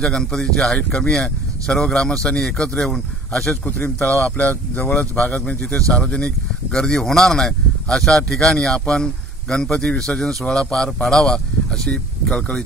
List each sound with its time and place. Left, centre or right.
0.0 s a man's voice: centre
3.6 s a man's voice: left